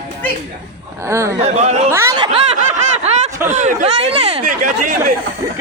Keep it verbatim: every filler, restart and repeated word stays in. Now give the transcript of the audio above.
အမ်ဘာလဲဘာလဲ ကကြီးကကြီး။